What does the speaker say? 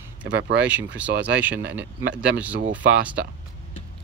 Evaporation, crystallization, and it damages the wall faster.